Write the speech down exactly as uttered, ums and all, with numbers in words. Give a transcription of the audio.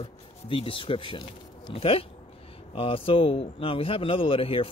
the description. Okay? Uh, so now we have another letter here.